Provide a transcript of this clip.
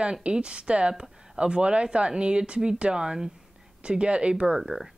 Down each step of what I thought needed to be done to get a burger.